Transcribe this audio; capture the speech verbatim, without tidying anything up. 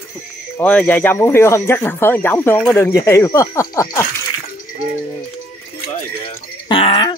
Thôi về trong muốn phiêu hôm chắc là mới chống không có đường về quá. Hả?